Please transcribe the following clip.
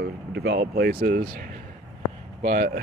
developed places. But